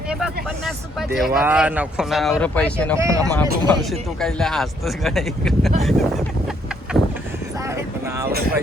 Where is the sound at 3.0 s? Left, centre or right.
Centre.